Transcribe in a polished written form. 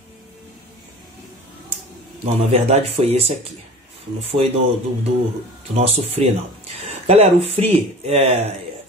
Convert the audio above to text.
Não, na verdade foi esse aqui. Não foi do nosso Free, não. Galera, o Free,